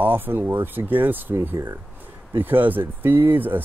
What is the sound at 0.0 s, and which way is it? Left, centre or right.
Speech, right.